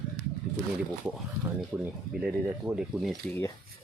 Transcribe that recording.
Dia kuning di pokok. Ha, ni kuning. Bila dia dah tua dia kuning sendiri ya.